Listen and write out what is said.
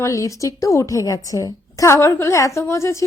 আমার লিপস্টিক তো উঠে গেছে। খাবারগুলো এত মজা ছিল।